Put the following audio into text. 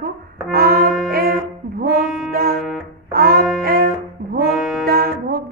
Up এ ভোগ দা, up এ ভোগ দা, ভোগ।